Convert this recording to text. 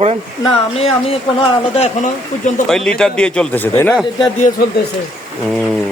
করেন? না, আমি কোনো আলাদা এখনো পর্যন্ত। ওই লিটার দিয়ে চলতেছে, তাই না? লিটার দিয়ে চলতেছে।